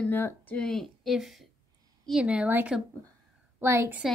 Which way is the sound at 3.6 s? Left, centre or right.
Right.